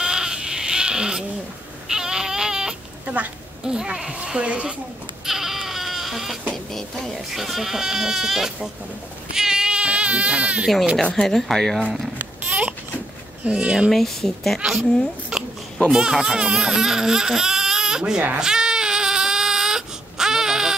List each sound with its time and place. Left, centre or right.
0.0 s sheep: centre
1.9 s a sound: centre
3.6 s speech: centre
5.2 s goat: centre
6.5 s music: centre
7.3 s speech: centre
9.3 s baby cry: centre
11.0 s speech: centre
11.2 s a woman's voice: centre
12.4 s a sound: right
13.5 s speech: centre
13.8 s a woman's voice: centre
14.6 s a child's voice: centre
18.4 s baby cry: centre